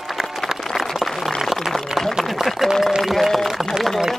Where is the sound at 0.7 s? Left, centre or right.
Centre.